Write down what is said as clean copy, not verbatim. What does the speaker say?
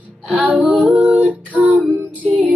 I would come to you.